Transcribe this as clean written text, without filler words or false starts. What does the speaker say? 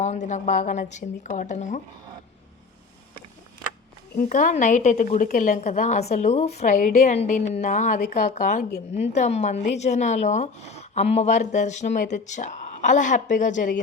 బాగుంది, నాకు బాగా నచ్చింది కాటను. ఇంకా నైట్ అయితే గుడికి వెళ్ళాం కదా, అసలు ఫ్రైడే అండి నిన్న. అది కాక ఎంతమంది జనాలు, అమ్మవారి దర్శనం అయితే చాలా హ్యాపీగా జరిగింది.